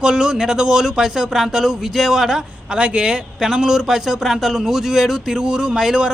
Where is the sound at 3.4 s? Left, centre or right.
Centre.